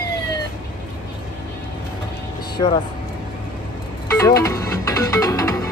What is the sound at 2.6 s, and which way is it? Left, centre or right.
Speech, centre.